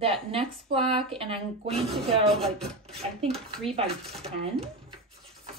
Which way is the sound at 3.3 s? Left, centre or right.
Centre.